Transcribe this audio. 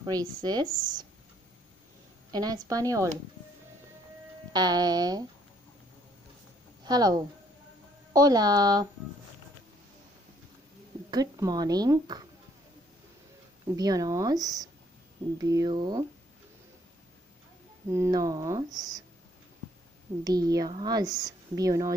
Phrases in Español. Hello, hola. Good morning, buenos, buenos días, buenos.